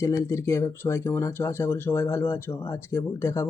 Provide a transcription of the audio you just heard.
Channel Tirkey F. সবাই কেমন আছো? আশা করি সবাই ভালো আছো। আজকে দেখাবো।